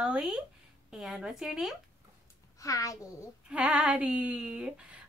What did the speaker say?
And what's your name? Hattie. Hattie.